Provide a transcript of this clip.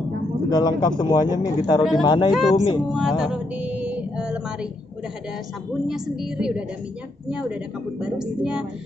Sudah lengkap semuanya, Mi. Ditaruh di mana itu, Umi? Semua taruh di lemari. Udah ada sabunnya sendiri, udah ada minyaknya, udah ada kapur barusnya.